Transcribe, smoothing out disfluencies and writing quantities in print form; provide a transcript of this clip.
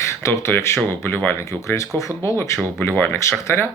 Тобто, якщо ви вболівальники українського футболу, якщо ви вболівальник Шахтаря,